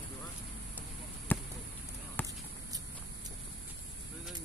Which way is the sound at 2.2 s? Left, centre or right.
Centre.